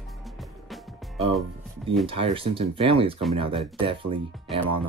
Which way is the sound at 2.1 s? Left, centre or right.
Centre.